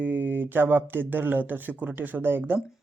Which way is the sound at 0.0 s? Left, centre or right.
Right.